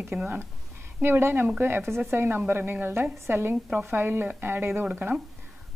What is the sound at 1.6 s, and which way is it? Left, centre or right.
Speech, right.